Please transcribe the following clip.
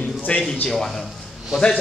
这一题解完了，我再讲。